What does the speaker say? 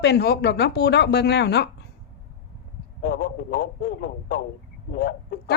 เป็นหกดอกเนาะปู่เนาะ เบิ่งแล้วเนาะ เออ บ่เป็นหก คือมันต้องเนี่ย